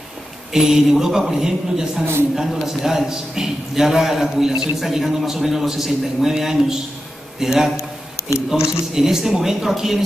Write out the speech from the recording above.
En Europa, por ejemplo, ya están aumentando las edades. Ya la jubilación está llegando más o menos a los 69 años de edad. Entonces, en este momento aquí en